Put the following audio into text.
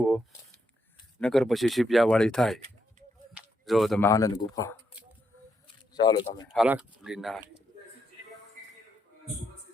નકર પછી શીપિયાવાળી થાય. જો તમે આનંદ ગુફા. ચાલો તમે હાલા ગિરનાર.